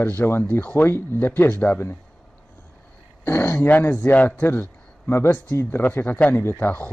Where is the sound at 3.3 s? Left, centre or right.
Left.